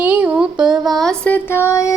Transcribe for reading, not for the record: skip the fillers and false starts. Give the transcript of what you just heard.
ઉપવાસ થાય.